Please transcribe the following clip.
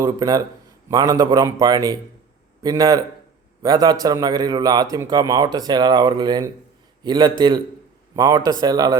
உறுப்பினர் மானந்தபுரம் பழனி. பின்னர் வேதாச்சலம் நகரில் உள்ள அதிமுக மாவட்ட செயலாளர் அவர்களின் இல்லத்தில் மாவட்ட செயலாளர்.